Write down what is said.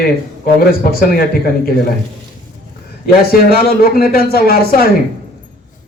काँग्रेस पक्षाने या ठिकाणी केलेलं आहे. या शहराला लोकनेत्यांचा वारसा आहे.